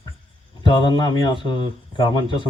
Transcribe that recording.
दादांना आम्ही असं कामांच्या.